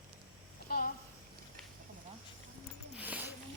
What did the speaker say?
Ito ah. Ito ba?